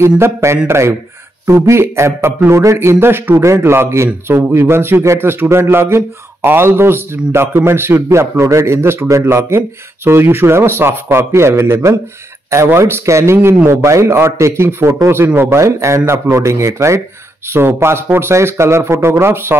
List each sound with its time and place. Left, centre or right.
0.0 s a man's voice: right